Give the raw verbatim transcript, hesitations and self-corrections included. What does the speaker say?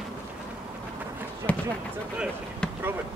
Пробуй.